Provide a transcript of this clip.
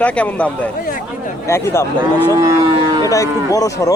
এটা কেমন দাম দেয়? একই দাম দেয়। দর্শক, এটা একটু বড় সড়ো।